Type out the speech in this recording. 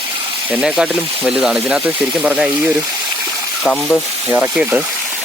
എന്നെക്കാട്ടിലും വലുതാണ്. ഇതിനകത്ത് ശരിക്കും പറഞ്ഞാൽ ഈ ഒരു കമ്പ് ഇറക്കിയിട്ട്